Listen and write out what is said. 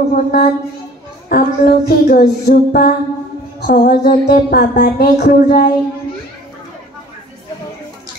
বৰষুণত আমলখি গছজোপা সহজতে পাবানে ঘূৰাই?